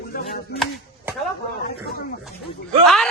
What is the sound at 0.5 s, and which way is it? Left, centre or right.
Speech, left.